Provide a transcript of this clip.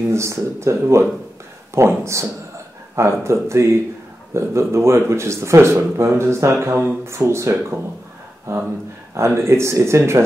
That, well, points out that the word which is the first word of the poem has now come full circle. And it's interesting.